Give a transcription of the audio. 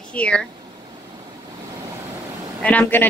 Here, and I'm gonna